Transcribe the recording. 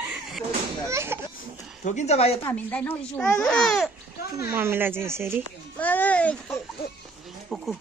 ठोकिन्छ भाइ। मम्मीलाई चाहिँ यसरी। पुकु।